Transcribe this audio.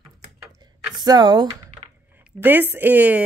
So this is